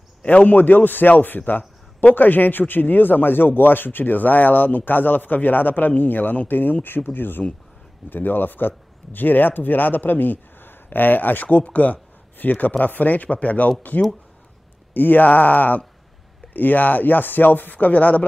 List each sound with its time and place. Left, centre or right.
0.2 s a man's voice: left